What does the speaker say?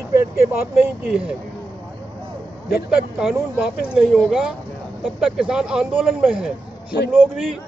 बैठ के बात नहीं की है। जब तक कानून वापस नहीं होगा तब तक किसान आंदोलन में है। हम लोग भी।